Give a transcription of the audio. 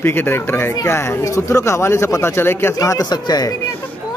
के डायरेक्टर है, क्या है? सूत्रों के हवाले से पता चले क्या कहाँ तक सच्चा है?